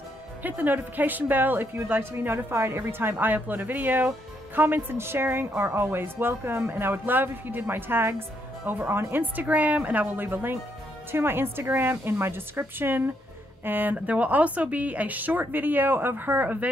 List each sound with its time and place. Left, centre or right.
0.4 s a woman's voice: right